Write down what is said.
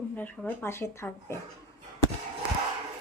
তোমরা সবাই পাশে থাকবে।